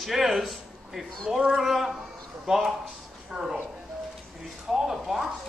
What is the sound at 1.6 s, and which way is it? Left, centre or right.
Speech, centre.